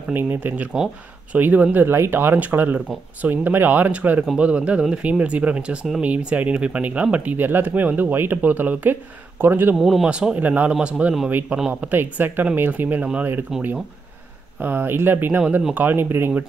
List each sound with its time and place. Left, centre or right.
0.1 s speech: right
9.8 s speech: centre
10.0 s speech: centre
11.9 s speech: right
13.5 s speech: centre
14.6 s speech: right